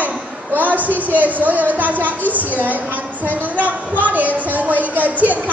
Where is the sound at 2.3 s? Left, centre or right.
Right.